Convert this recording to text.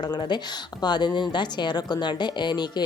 തുടങ്ങുന്നത്. അപ്പോൾ ആദ്യം തന്നെ ഇതാ ചെയറൊക്കെ ഒന്നാണ്ട് നീക്കി.